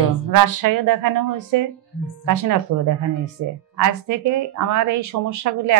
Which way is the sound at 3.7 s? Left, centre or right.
Right.